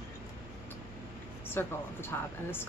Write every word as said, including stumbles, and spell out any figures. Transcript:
Circle at the top, and this